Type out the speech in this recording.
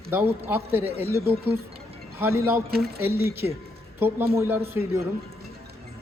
Davut Akdere 59, Halil Altun 52. Toplam oyları söylüyorum.